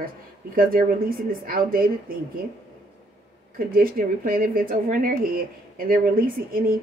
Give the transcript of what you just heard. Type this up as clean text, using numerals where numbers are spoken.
Because they're releasing this outdated thinking, conditioning, replaying events over in their head, and they're releasing any